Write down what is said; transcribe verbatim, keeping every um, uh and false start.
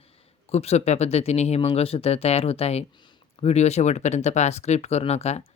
खूप सोप्या पद्धतीने हे मंगळसूत्र तयार होत आहे. व्हिडिओ शेवटपर्यंत पहा, स्किप करू नका.